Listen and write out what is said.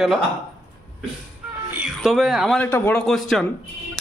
গেল। তবে আমার একটা বড় কোশ্চেন।